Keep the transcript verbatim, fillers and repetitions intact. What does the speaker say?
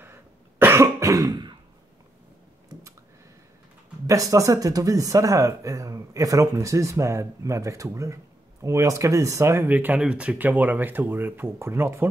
Bästa sättet att visa det här är förhoppningsvis med, med vektorer. Och jag ska visa hur vi kan uttrycka våra vektorer på koordinatform.